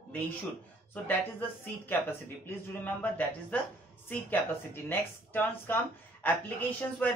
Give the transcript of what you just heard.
They issued. So that is the seat capacity. Please do remember, that is the seat capacity. Next turns come, applications were